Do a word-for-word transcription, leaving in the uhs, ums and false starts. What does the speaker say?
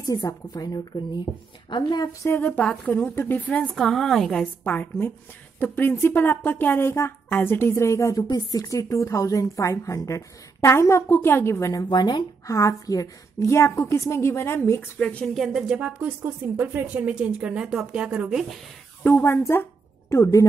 चीज़ आपको find out करनी है। अब मैं आपसे अगर बात करूं तो डिफरेंस कहाँ आएगा इस पार्ट में, तो प्रिंसिपल आपका क्या रहेगा, as it is रहेगा rupees sixty two thousand five hundred. Time आपको क्या गिवन है, one and half year. ये आपको किस में गिवन है, मिक्स फ्रैक्शन के अंदर। जब आपको इसको सिंपल फ्रैक्शन में चेंज करना है तो आप क्या करोगे, टू वन ज़ा टू।